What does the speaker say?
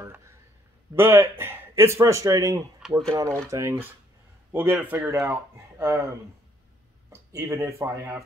But it's frustrating working on old things. We'll get it figured out. Even if I have